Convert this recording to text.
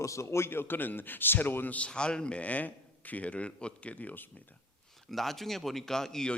오히려 그는 새로운 삶의 기회를 얻게 되었습니다. 나중에 보니까 이